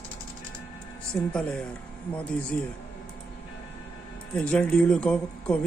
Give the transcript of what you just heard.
Simple है यार, बहुत इजी है। HLDU को भी।